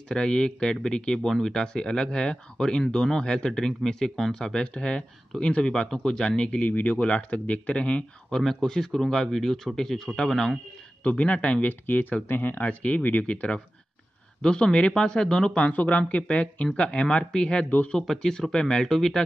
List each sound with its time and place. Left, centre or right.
0.1 s speech: centre
6.6 s speech: left
8.3 s speech: centre
11.1 s speech: left
11.8 s speech: left; by 15.6 s centre
15.6 s speech: left
17.9 s speech: centre